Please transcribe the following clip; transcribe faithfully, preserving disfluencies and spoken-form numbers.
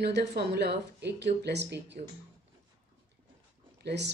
Know the formula of a cube plus b cube plus.